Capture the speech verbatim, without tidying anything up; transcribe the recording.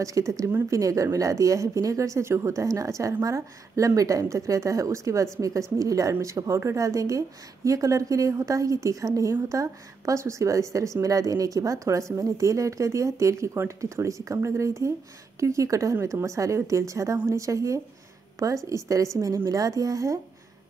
के तकरीबन विनेगर मिला दिया है। विनेगर से जो होता है ना अचार हमारा लंबे टाइम तक रहता है। उसके बाद इसमें कश्मीरी लाल मिर्च का पाउडर डाल देंगे। ये कलर के लिए होता है, ये तीखा नहीं होता। बस उसके बाद इस तरह से मिला देने के बाद थोड़ा सा मैंने तेल ऐड कर दिया है। तेल की क्वांटिटी थोड़ी सी कम लग रही थी क्योंकि कटहल में तो मसाले और तेल ज़्यादा होने चाहिए। बस इस तरह से मैंने मिला दिया है।